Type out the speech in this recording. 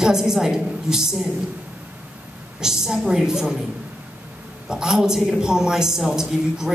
Because he's like, you sinned. You're separated from me. But I will take it upon myself to give you grace.